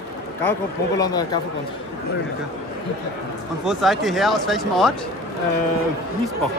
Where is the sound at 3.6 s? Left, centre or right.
Centre.